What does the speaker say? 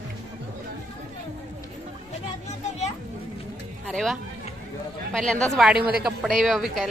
अरे वा, पहिल्यांदाच वाडीमध्ये कपडे विकायला.